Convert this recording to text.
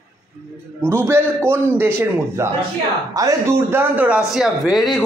রুবেল কোন দেশের মুদ্রা? আরে দুর্দান্ত, রাশিয়া, ভেরি।